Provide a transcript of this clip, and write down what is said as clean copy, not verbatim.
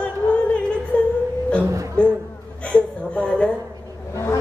ว่าอะไรนะคะ เอาเรื่องสาบานนะ